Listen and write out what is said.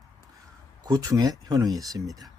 구충에 효능이 있습니다.